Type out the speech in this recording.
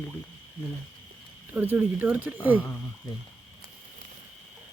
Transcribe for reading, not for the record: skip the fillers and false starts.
Torch പിടിക്കും, torch.